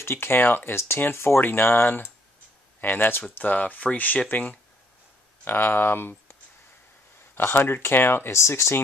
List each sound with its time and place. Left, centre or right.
0.0 s speech: left
0.7 s speech: left
1.4 s speech: left
3.3 s speech: left
5.4 s speech: left
7.3 s speech: left